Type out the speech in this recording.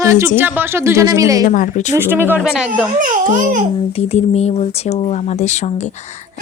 চুপচাপ বসো দুজনে মিলে, মারপিট দুষ্টুমি করবে না একদম। তো দিদির মেয়ে বলছে ও আমাদের সঙ্গে।